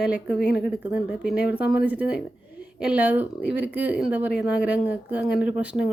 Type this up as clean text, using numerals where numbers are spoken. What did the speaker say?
ഇലയൊക്കെ വീണ് കിടക്കുന്നുണ്ട്. പിന്നെ ഇവരെ സംബന്ധിച്ചിട്ട് എല്ലാതും ഇവർക്ക് എന്താ പറയുക, നാഗരങ്ങൾക്ക് അങ്ങനെ ഒരു പ്രശ്നങ്ങൾ.